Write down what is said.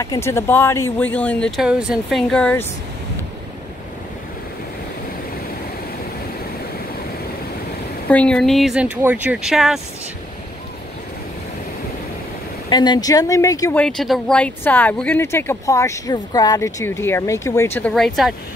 Back into the body, wiggling the toes and fingers. Bring your knees in towards your chest. And then gently make your way to the right side. We're going to take a posture of gratitude here. Make your way to the right side.